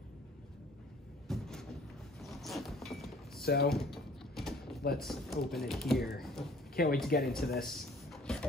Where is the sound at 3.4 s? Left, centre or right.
Left.